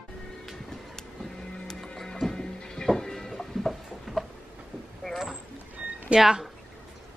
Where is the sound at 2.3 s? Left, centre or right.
Centre.